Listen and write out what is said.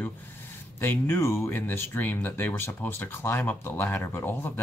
They knew in this dream that they were supposed to climb up the ladder, but all of